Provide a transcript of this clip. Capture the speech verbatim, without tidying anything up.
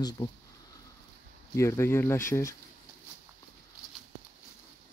Bu yerdə yerləşir.